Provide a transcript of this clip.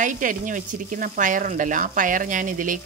ആയിട്ട് അരിഞ്ഞു വെച്ചിരിക്കുന്ന പയറുണ്ടല്ലോ, ആ പയർ ഞാൻ ഇതിലേക്ക്